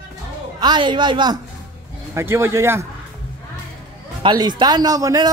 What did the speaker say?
Ay, ahí va, ahí va. Aquí voy yo ya. Alistarnos, a poner.